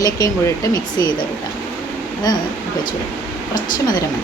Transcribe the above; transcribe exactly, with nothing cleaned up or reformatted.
ഏലക്കയും കൂടി ഇട്ട് മിക്സ് ചെയ്തെടുക്കാം. അത് വെച്ച് കൊടുക്കാം. കുറച്ച് മധുരം മതി.